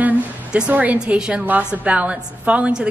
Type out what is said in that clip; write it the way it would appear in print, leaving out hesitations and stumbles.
Disorientation, loss of balance, falling to the